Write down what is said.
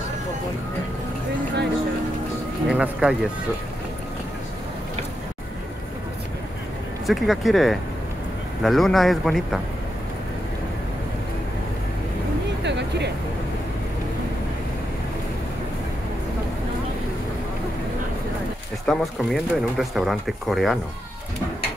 En las calles. Tsuki ga kirei. La luna es bonita. Estamos comiendo en un restaurante coreano.